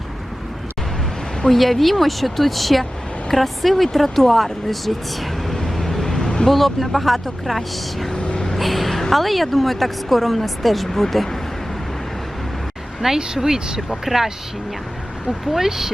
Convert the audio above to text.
Уявімо, що тут ще красивий тротуар лежить. Було б набагато краще. Але я думаю, так скоро в нас теж буде. Найшвидше покращення у Польщі.